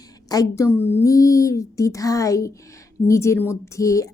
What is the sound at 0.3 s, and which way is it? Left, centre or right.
Speech, centre.